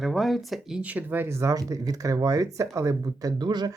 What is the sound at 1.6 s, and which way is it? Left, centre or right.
Speech, right.